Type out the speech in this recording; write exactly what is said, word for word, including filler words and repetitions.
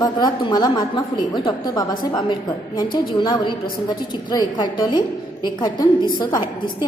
सभागृहात तुम्हाला महात्मा फुले व डॉक्टर बाबासाहेब आंबेडकर यांच्या जीवनावरील प्रसंगाचे चित्र रेखाटले रेखाटन दिसत आहे दिसते.